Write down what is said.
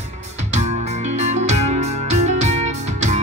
(no speech)